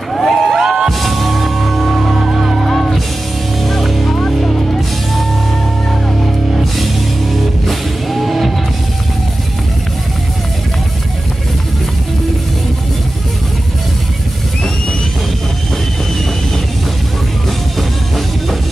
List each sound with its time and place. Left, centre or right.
0.1 s music: centre
0.6 s music: centre
0.8 s music: centre
7.6 s music: centre
17.7 s music: centre